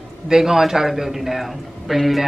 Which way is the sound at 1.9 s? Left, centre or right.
Centre.